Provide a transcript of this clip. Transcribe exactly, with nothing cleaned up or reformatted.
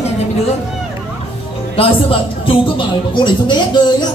Nha mấy đứa. Rồi xin mời, chú có mời mà cô này tôi ghét ghê á.